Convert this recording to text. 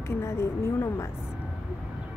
Que nadie, ni uno más.